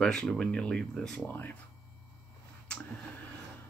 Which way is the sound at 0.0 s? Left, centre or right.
Centre.